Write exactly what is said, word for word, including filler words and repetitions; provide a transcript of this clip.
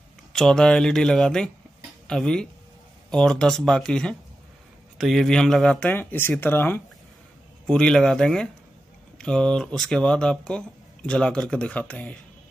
चौदह L E D लगा दी, अभी और दस बाकी हैं, तो ये भी हम लगाते हैं। इसी तरह हम पूरी लगा देंगे और उसके बाद आपको जला करके दिखाते हैं।